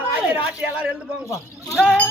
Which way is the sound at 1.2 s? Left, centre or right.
Left.